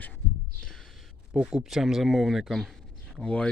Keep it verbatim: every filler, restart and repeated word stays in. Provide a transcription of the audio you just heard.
Покупцям, замовникам лайк.